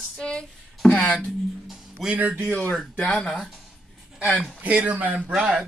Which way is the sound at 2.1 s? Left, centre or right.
Right.